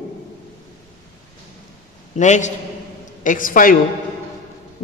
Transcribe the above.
Next, x5.